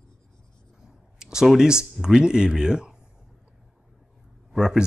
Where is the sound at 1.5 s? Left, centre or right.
Centre.